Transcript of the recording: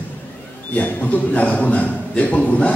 Ya, untuk penyalahguna. Jadi pengguna.